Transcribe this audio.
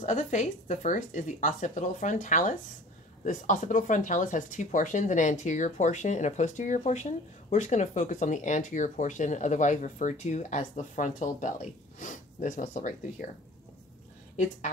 Of the face, the first is the occipitofrontalis. This occipitofrontalis has two portions, an anterior portion and a posterior portion. We're just going to focus on the anterior portion, otherwise referred to as the frontal belly. This muscle right through here. Its